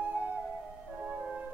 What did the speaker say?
(no speech)